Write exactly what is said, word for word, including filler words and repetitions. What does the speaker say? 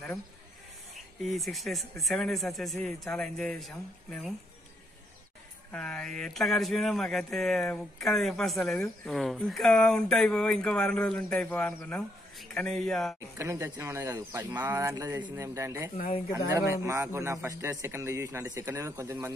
అందరం ఈ six days seven days వచ్చేసి చాలా ఎంజాయ్ చేసాం మేము. ఆ, ఎట్లా గడిచిపోయినా మాకైతే ఒక్కడ చెప్పస్తలేదు. ఇంకా ఉంటాయి పో, ఇంకా వారం రోజులు ఉంటాయి పో అనుకున్నాం. కానీ ఇక ఎక్కడి నుంచి వచ్చినాం అనేది కాదు, ఫ- మా దాంట్లో తెలిసింది ఏమిటంటే నాది ఇంకా అందరం మాకు నా first year second year చూసిన అంటే సెకండ్ ఇయర్ కొంచెం మంది.